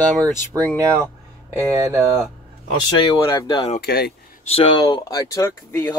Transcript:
Summer, it's spring now, and I'll show you what I've done, okay? So I took the